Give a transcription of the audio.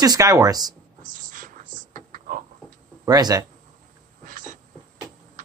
Do Skywars. Where is it?